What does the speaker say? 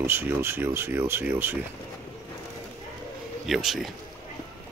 You'll see, you'll see, you'll see, you'll see, you'll see. You'll see.